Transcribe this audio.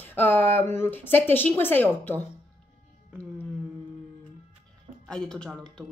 7, 5, 6, 8. Hai detto già l'8.